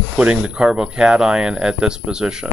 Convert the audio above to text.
putting the carbocation at this position.